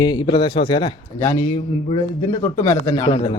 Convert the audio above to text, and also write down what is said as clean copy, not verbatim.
ഈ പ്രദേശവാസിയല്ലേ? ഞാൻ ഈ ഇതിന്റെ തൊട്ട് മേലെ തന്നെയാണ്.